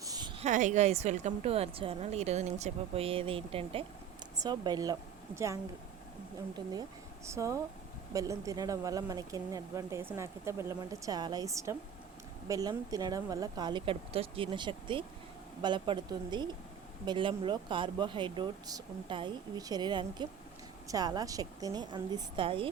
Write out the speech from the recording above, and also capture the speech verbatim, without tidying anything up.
Hi guys, welcome to our channel. ఈరోజు నేను చెప్పబోయేది ఏంటంటే, సో బెల్లం జాంగ్ ఉంటుంది. సో బెల్లం తినడం వల్ల మనకి ఎన్ని అడ్వాంటేజ్. నాకైతే బెల్లం అంటే చాలా ఇష్టం. బెల్లం తినడం వల్ల ఖాళీ కడుపుతో జీర్ణశక్తి బలపడుతుంది. బెల్లంలో కార్బోహైడ్రేట్స్ ఉంటాయి. ఇవి శరీరానికి చాలా శక్తిని అందిస్తాయి.